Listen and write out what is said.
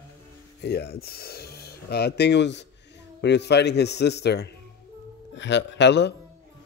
Yeah, it's. I think it was when he was fighting his sister, Hela.